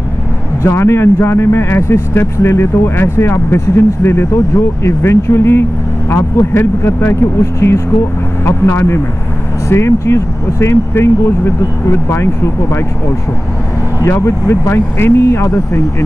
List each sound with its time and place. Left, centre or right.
0.6 s speech: left
14.0 s speech: left